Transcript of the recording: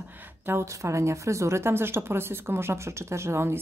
Dla utrwalenia fryzury. Tam zresztą po rosyjsku można przeczytać, że on jest